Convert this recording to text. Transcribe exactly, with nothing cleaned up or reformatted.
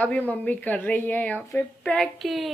अभी मम्मी कर रही है यहाँ पे पैकिंग।